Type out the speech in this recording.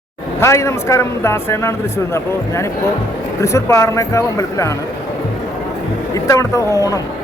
Hi, നമസ്കാരം. ദാസേനാണ് തൃശ്ശൂരിൽ നിന്ന്. അപ്പോൾ ഞാനിപ്പോൾ തൃശ്ശൂർ പാറമേക്കാവ് അമ്പലത്തിലാണ്. ഇത്തവണത്തെ ഓണം